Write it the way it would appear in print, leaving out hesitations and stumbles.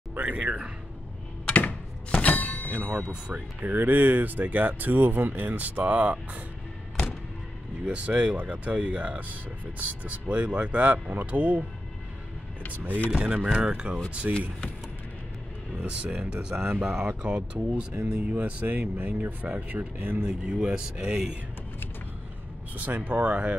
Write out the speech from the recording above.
Right here in Harbor Freight. Here it is. They got two of them in stock. USA, like I tell you guys, if it's displayed like that on a tool, it's made in America. Let's see. Listen, designed by Akkad Tools in the USA, manufactured in the USA. It's the same par I have.